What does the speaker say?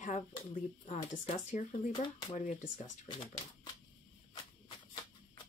Have disgust here for Libra? Why do we have disgust for Libra?